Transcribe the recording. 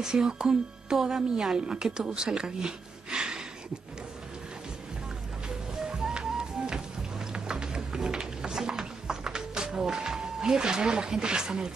Deseo con toda mi alma que todo salga bien. Señor, por favor, vaya a atender a la gente que está en el